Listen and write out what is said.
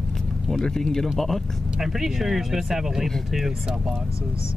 Wonder if you can get a box. I'm pretty sure you're supposed to have a label too. They sell boxes.